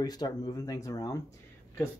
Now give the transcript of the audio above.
You start moving things around, because